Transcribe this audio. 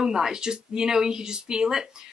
That. It's just, you know, you can just feel it.